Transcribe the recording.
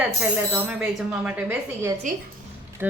છેલ્લે તો અમે બે જમવા માટે બેસી ગયા છીએ. તો.